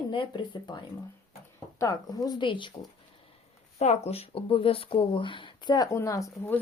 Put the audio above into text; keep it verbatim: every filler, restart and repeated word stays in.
Не присипаємо. Так, гвоздичку також обов'язково. Це у нас.